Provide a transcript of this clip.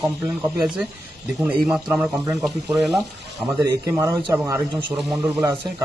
Complain copy আছে, দেখুন এইমাত্র আমরা কমপ্লেন কপি করে এলাম। আমাদের একে মারা হয়েছে এবং আরেকজন সৌরভ মণ্ডল বলে আছে।